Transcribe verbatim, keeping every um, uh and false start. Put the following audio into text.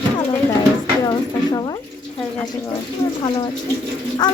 Hello guys, কি অবস্থা সবার? আশা করি সবাই ভালো আছে।